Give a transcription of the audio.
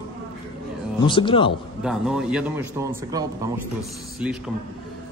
Ну, сыграл. Да, но я думаю, что он сыграл, потому что слишком.